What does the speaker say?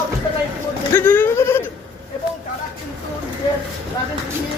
এবং তারা কিন্তু নিজের লাগেজ নিয়ে।